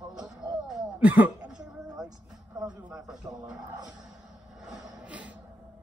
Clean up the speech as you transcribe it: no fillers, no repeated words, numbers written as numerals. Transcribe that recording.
MJ really likes me. Reminds me when I first fell in love.